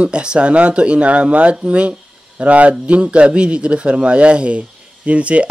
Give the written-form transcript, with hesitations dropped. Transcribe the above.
एहसानात व इनामात में रात दिन का भी ज़िक्र फरमाया है, जिनसे।